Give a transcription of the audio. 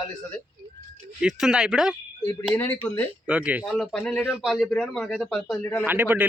పాలు ఇస్తుంది. ఇస్తుందా ఇప్పుడు? ఇప్పుడు ఈయనకి ఉంది. ఓకే. వాళ్ళు 12 లీటర్లు పాలు చెప్పారు కానీ మనకైతే 10 10 లీటర్లు. అంటే ఇప్పుడు.